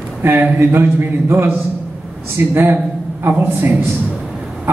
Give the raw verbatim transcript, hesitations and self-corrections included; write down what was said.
É, de dois mil e doze se deve a vocês.